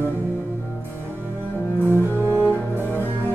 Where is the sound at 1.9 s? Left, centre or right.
Right.